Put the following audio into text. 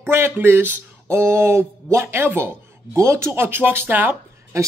Craigslist or whatever. Go to a truck stop and